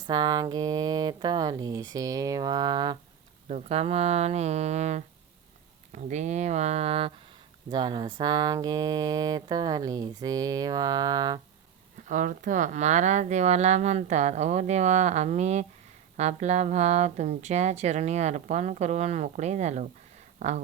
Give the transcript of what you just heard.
सांगितली सेवा. तुका म्हणे देवा जाण सांगितली सेवा. अर्थ, महाराज देवाला म्हणतात, अहो देवा, आम्ही आपला भाव तुमच्या चरणी अर्पण करून मोकळे झालो आहोत.